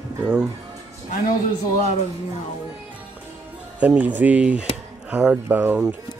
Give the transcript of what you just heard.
You know? I know there's a lot of, you know, MEV hardbound.